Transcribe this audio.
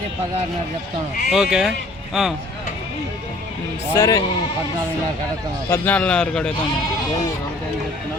16.5 చెప్తాను. ఓకే, సరే. 14.5 కడతాను. 14.5 అడుగుతాను.